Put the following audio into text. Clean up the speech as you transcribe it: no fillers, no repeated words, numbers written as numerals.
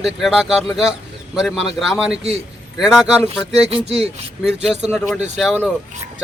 క్రీడాకారులుగా మరి మన గ్రామానికి క్రీడాకారులకు ప్రత్యేకించి మీరు చేస్తున్నటువంటి సేవలు.